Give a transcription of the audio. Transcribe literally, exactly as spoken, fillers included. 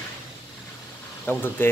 Trong thực tế.